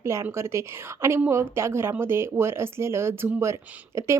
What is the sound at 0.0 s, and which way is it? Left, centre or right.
Speech, right.